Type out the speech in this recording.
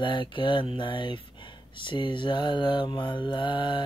Like a knife, she's all of my life.